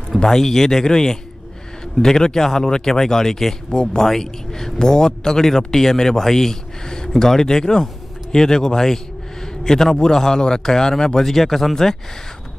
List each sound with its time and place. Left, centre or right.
0.3 s speech: centre
3.7 s speech: left
4.0 s speech: centre
11.2 s speech: centre